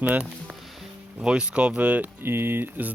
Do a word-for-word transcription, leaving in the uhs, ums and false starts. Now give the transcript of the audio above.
Wojskowy i z